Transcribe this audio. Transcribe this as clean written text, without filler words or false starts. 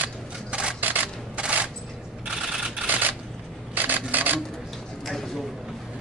Thank you, gentlemen. Night is over.